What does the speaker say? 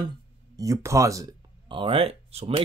You pause it. All right? So make